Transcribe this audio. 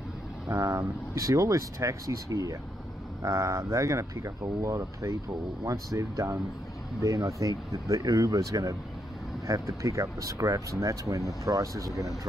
You see all these taxis here, they're going to pick up a lot of people. Once they've done, then I think that the Uber's going to have to pick up the scraps, and that's when the prices are going to drop.